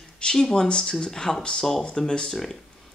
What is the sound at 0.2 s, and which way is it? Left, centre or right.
Speech, left.